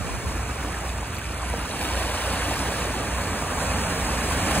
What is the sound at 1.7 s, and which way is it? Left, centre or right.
Waterfall, left.